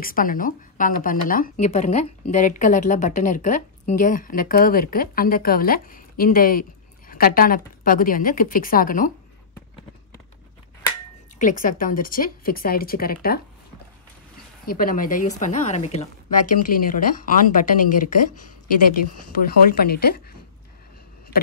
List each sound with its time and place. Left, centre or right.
0.0 s a woman's voice: left
11.3 s a woman's voice: left
14.7 s a woman's voice: left
19.7 s a woman's voice: left